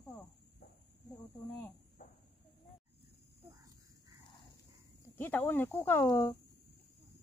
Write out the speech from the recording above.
Đi ô tô nè. Kita ôn này cô cao.